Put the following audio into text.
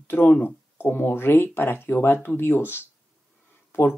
Trono como rey para Jehová tu Dios. Por